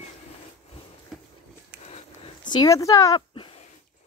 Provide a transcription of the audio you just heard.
See you at the top.